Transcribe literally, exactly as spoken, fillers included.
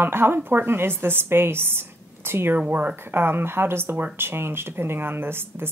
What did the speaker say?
Um, how important is the space to your work? Um, how does the work change depending on this the